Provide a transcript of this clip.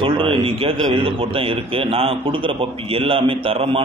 சொல்கிற நீ கேட்குற விதத்தை பொறுத்து தான் இருக்குது. நான் கொடுக்குற பப்பி எல்லாமே தரமான.